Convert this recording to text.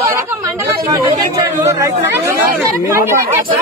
మండల.